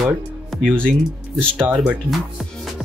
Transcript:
Using the star button.